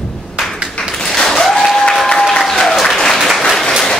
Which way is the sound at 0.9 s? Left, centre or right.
Centre.